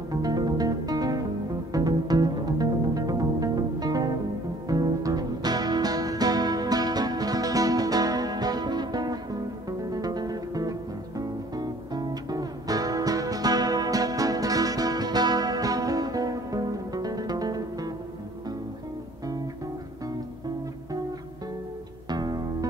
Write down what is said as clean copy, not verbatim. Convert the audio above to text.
(no speech)